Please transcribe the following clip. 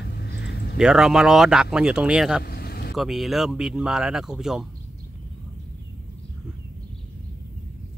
เดี๋ยวเรามารอดักมันอยู่ตรงนี้นะครับ ก็มีเริ่มบินมาแล้วนะคุณผู้ชม